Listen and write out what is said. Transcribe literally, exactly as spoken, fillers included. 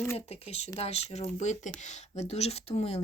Таке, що далі робити, ви дуже втомилися.